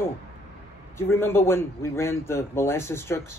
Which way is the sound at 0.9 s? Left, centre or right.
Centre.